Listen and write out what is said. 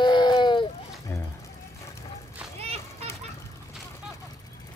Ya.